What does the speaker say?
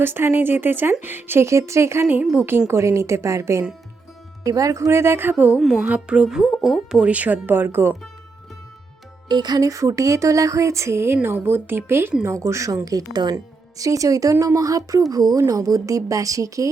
স্থানে যেতে চান সেক্ষেত্রে এখানে বুকিং করে নিতে পারবেন। এবার ঘুরে দেখাবো মহাপ্রভু ও পরিষদবর্গ। এখানে ফুটিয়ে তোলা হয়েছে নবদ্বীপের নগর সংকীর্তন। শ্রী চৈতন্য মহাপ্রভু নবদ্বীপবাসীকে